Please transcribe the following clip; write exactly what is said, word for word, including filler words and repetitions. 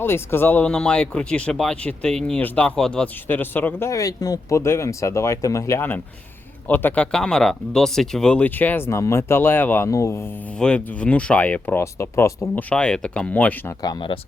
І сказали, вона має крутіше бачити, ніж Dahua двадцять чотири сорок дев'ять. Ну, подивимося, давайте ми глянемо. Отака камера досить величезна, металева, ну, внушає просто, просто внушає, така мощна камера.